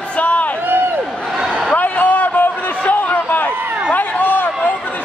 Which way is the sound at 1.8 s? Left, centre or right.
Left.